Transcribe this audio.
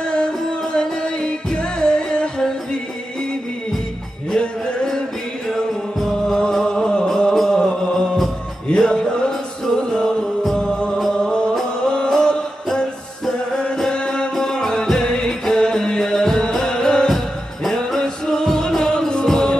عليك يا حبيبي يا نبي الله يا رسول الله. السلام عليك يا رسول الله.